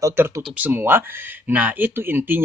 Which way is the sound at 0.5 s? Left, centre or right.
Right.